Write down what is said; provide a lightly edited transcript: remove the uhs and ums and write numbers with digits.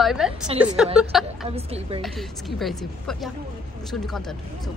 I meant. I knew what you meant. Yeah. I was ski brain too. Ski brain too. But yeah, we're just gonna do content. So.